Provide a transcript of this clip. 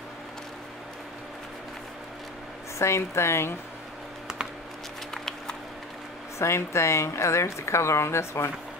Same thing. Same thing. Oh, there's the color on this one.